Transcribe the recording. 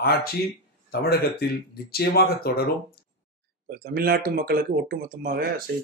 ஆட்சி தமிழகத்தில் நிச்சயமாக தொடரும். தமிழ்நாட்டு மக்களுக்கு ஒட்டுமொத்தமாக.